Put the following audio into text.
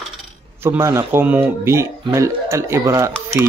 ثم نقوم بملء الإبرة في.